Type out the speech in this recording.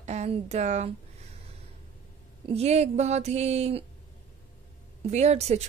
And ये एक बहुत ही वियर्ड।